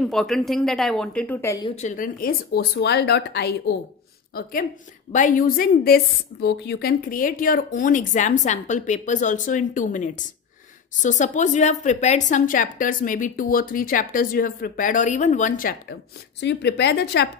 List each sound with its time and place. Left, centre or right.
0.0 s a woman's voice: centre
1.8 s a woman's voice: left